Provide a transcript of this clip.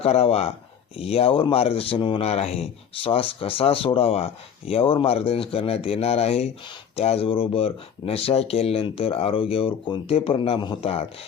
करावा यावर मार्गदर्शन होणार आहे. श्वास कसा सोडावा यावर मार्गदर्शन करण्यात येणार आहे. त्याचबरोबर नशा केल्यानंतर आरोग्यावर कोणते परिणाम होतात.